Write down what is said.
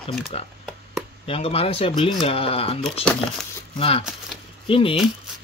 Kita buka. Yang kemarin saya beli nggak unboxing ya. Nah, ini.